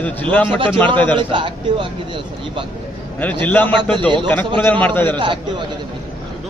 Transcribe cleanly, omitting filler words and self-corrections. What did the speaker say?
ಇದು ಜಿಲ್ಲಾ ಮಟ್ಟದ ಮಾಡ್ತಾ ಇದ್ದಾರೆ ಸರ್. ಆಕ್ಟಿವ್ ಆಗಿದೆಯಲ್ಲ ಸರ್ ಈ ಭಾಗದಲ್ಲಿ. ಅಂದ್ರೆ ಜಿಲ್ಲಾ ಮಟ್ಟದ್ದು ಕನಕಪುರದಲ್ಲಿ ಮಾಡ್ತಾ ಇದ್ದಾರೆ ಸರ್. ಆಕ್ಟಿವ್ ಆಗಿದೆ.